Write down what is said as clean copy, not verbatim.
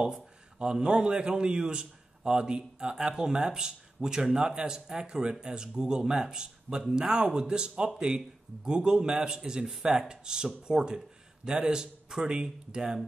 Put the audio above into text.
Normally I can only use the Apple Maps, which are not as accurate as Google Maps. But now with this update, Google Maps is in fact supported. That is pretty damn